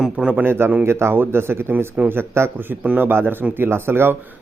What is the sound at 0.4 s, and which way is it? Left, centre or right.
Speech, right.